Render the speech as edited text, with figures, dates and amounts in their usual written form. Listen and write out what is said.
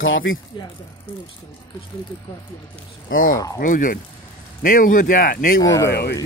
Coffee? Yeah, the Burlington. It's really good coffee out there. So. Oh, really good. Nate will get that. Nate will.